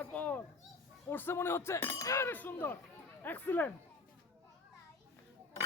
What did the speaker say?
তারপর পড়ছে মনে হচ্ছে। আরে সুন্দর, এক্সিলেন্ট।